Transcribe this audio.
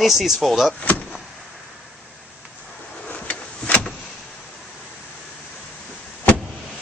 These seats fold up.